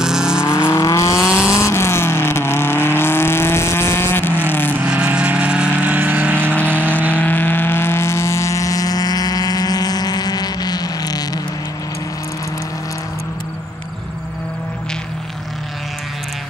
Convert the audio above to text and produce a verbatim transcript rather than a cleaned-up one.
(no speech)